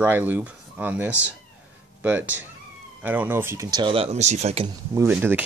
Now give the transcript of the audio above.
Drilube on this, but I don't know if you can tell that. Let me see if I can move it into the